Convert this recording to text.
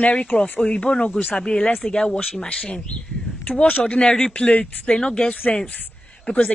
Ordinary cloth, Oyibo no go sabi unless they get washing machine. To wash ordinary plates, they no get sense because they.